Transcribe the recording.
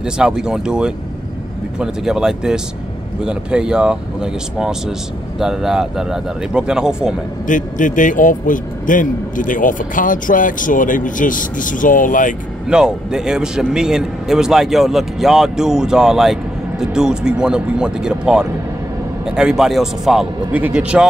This is how we gonna do it. We put it together like this. We're gonna pay y'all. We're gonna get sponsors. Da da da da da da. They broke down the whole format. Did they offer contracts, or they was just, this was all like? No, it was just a meeting. It was like, yo, look, y'all dudes are like the dudes we want to get a part of it, and everybody else will follow. If we could get y'all.